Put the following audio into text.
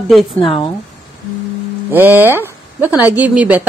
Update now. Eh? Make una give me better.